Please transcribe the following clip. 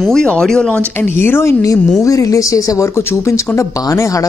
Movie audio launch and heroine ని movie release చేసే వరకు చూపించకుండా బాగానే.